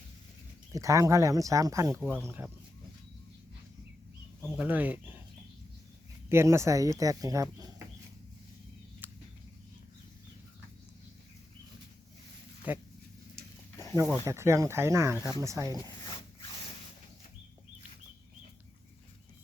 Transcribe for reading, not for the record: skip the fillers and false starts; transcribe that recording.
ไปถามเขาแล้วมัน3,000กว่าครับ ผมก็เลย เปลี่ยนมาใส่อีแท็กนี่ครับ แท็ก ยกออกจากเครื่องไถนาครับมาใส่นี่